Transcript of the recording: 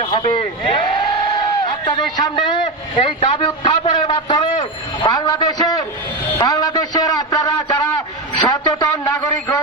হবে। আপনাদের সামনে এই দাবি উত্থাপনের মাধ্যমে বাংলাদেশের আপনারা যারা সচেতন নাগরিক।